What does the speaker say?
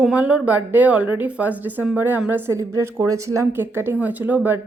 সোমালোর birthday already 1 ডিসেম্বরে আমরা celebrate করেছিলাম, কেক কাটিং হয়েছিল, বাট